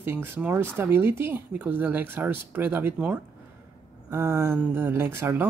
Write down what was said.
Things more stability because the legs are spread a bit more and the legs are long.